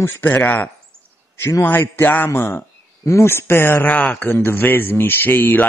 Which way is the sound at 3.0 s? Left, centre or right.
Left.